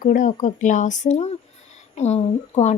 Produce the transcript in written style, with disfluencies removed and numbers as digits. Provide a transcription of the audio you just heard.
కూడా ఒక గ్లాసులో.